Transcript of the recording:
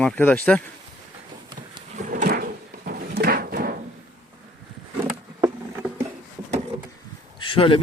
Arkadaşlar. Şöyle.